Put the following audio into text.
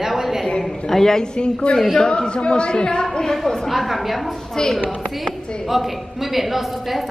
Ahí hay cinco y aquí somos tres. Una cosa. Ah, ¿cambiamos? Sí. ¿Sí? Sí. Ok, muy bien. No, ustedes.